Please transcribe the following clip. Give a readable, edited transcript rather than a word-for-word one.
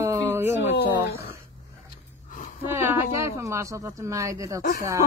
Oh, jongen toch. Nou ja, had jij van mazzel dat de meiden dat zagen?